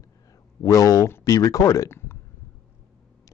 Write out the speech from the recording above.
will be recorded.